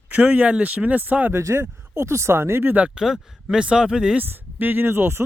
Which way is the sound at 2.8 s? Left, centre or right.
Centre.